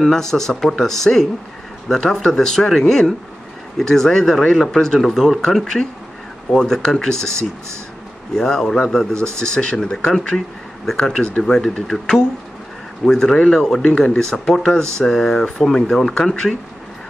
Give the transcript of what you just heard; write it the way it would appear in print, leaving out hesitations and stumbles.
NASA supporters saying that after the swearing in, it is either Raila president of the whole country or the country secedes. Yeah, or rather there's a secession in the country. The country is divided into two, with Raila Odinga and his supporters forming their own country.